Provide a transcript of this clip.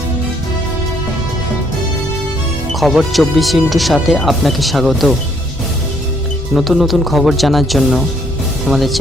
খবর 24 ইন্টুর সাথে আপনাকে স্বাগত। নতুন নতুন খবর জানার জন্য আমাদের।